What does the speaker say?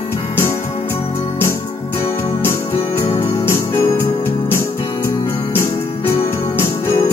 (no speech)